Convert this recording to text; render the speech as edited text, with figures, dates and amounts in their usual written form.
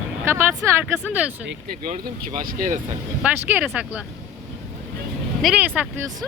Kapatsın, arkasını dönsün. Bekle, gördüm ki başka yere sakla. Başka yere sakla. Nereye saklıyorsun?